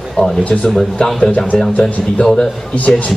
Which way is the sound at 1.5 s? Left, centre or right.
Left.